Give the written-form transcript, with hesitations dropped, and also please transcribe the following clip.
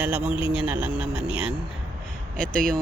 Dalawang linya na lang naman yan. Ito yung